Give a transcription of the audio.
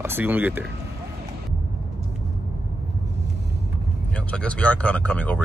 I'll see you when we get there. Yep, so I guess we are kind of coming over